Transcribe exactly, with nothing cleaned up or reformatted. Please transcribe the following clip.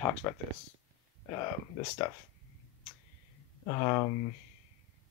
Talks about this, um, this stuff. Um.